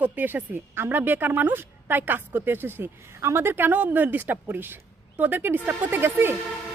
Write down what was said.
করতে এসেছি, আমরা বেকার মানুষ তাই কাজ করতে এসেছি। আমাদের কেন ডিস্টার্ব করিস? তোদেরকে ডিস্টার্ব করতে গেছি?